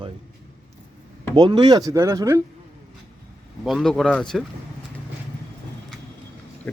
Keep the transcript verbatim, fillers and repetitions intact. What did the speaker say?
হয়। বন্ধই আছে, তাই না সুনীল? বন্ধ করা আছে।